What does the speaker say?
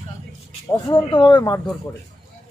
অফুরন্তভাবে মারধর করে।